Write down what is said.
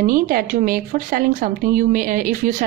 Money that you make for selling something. You may, if you sell